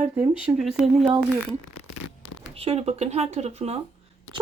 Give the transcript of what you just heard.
Şimdi üzerini yağlıyorum. Şöyle bakın her tarafına.